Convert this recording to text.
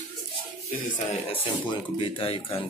This is a simple incubator you can.